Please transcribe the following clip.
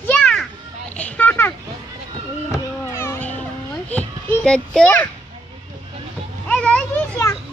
Tutu.